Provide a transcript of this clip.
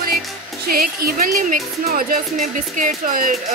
एक shake evenly mix ना हो जाए, उसमें बिस्किट्स और।